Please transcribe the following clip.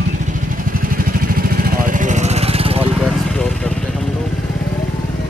और जो मॉल को एक्सप्लोर करते हैं हम लोग।